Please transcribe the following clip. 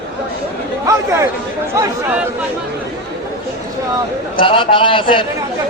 যারা দাঁড়ায় আছেন।